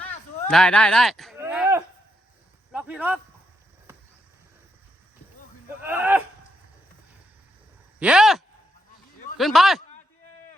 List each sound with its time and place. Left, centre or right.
0.0 s a sound: centre
5.8 s speech: centre
7.9 s speech: centre